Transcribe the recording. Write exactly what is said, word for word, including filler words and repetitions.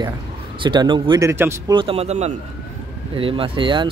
Ya, sudah nungguin dari jam sepuluh teman-teman. Jadi Mas Rian.